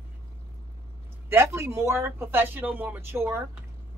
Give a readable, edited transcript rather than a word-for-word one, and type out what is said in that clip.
Definitely more professional, more mature.